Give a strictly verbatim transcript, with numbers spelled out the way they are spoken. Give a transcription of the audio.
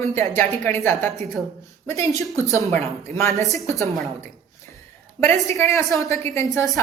त्या ज्या ठिकाणी जातात तिथं मग त्यांची कुचंबणा होते, मानसिक कुचंबणा होते. बऱ्याच ठिकाणी असं होतं की त्यांचं.